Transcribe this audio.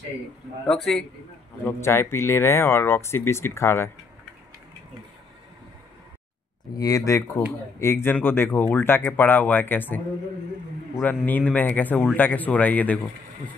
Roxy, हम लोग चाय पी ले रहे हैं और रॉक्सी बिस्किट खा रहा है। ये देखो एक जन को देखो उल्टा के पड़ा हुआ है, कैसे पूरा नींद में है, कैसे उल्टा के सो रहा है ये देखो।